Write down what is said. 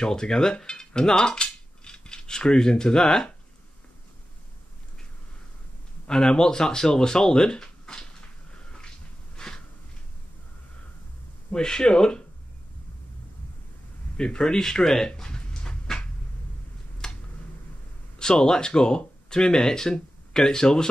All together, and that screws into there, and then once that's silver soldered, we should be pretty straight. So let's go to my mates and get it silver.